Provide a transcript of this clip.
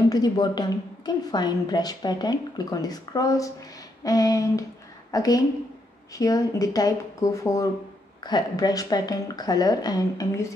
To the bottom, you can find brush pattern, click on this cross, and again here in the type go for brush pattern color, and I'm using